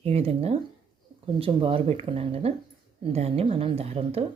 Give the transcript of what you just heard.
ఈ విధంగా కొంచెం బారు పెట్టుకున్నాం కదా, దాన్ని మనం దారంతో.